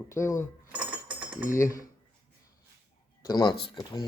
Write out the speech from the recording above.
Крутили. І 13, по-моєму.